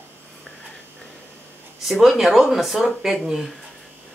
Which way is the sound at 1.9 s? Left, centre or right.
Centre.